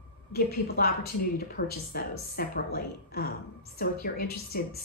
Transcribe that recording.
Give people the opportunity to purchase those separately. So if you're interested,